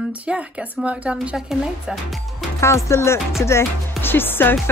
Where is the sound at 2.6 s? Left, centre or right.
Left.